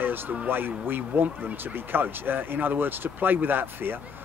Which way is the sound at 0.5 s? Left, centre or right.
Right.